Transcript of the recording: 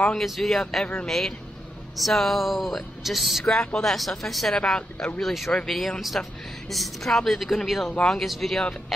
Longest video I've ever made. So just scrap all that stuff I said about a really short video and stuff. This is probably going to be the longest video I've